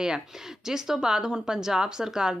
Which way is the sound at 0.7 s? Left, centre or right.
Centre.